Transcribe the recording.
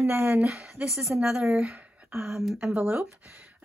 And then this is another envelope.